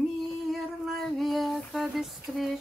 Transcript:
Мирно века без встреч.